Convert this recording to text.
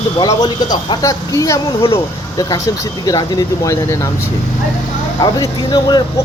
বলা বলি কথা, হঠাৎ কি এমন হলো যে কাসেম সিদ্দিকী রাজনীতি ময়দানে নামছে? আবার তৃণমূলের?